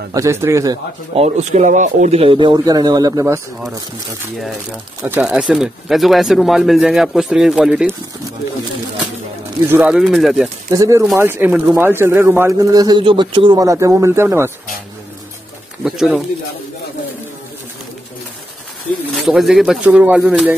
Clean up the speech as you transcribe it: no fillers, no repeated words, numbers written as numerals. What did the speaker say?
अच्छा, इस तरीके से। और उसके अलावा और दिखाइए भैया, और क्या रहने वाले अपने पास? और अपने पास ये आएगा। अच्छा, ऐसे में वैसे को ऐसे रुमाल मिल जाएंगे आपको इस तरीके की क्वालिटी। ये जुराबे भी मिल जाती है। जैसे भी रुमाल, एक मिनट, रुमाल चल रहे हैं, रुमाल के अंदर जैसे जो बच्चों के रुमाल आते हैं वो मिलते हैं अपने पास? बच्चों को तो देखिए बच्चों के रुमाल भी मिल जाएंगे।